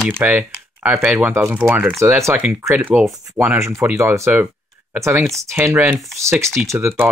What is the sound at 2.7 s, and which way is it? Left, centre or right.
Speech, right.